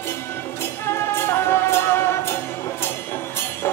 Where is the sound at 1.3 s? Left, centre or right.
Left.